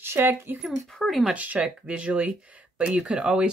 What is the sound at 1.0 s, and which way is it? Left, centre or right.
Speech, centre.